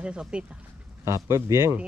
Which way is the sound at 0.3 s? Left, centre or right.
Right.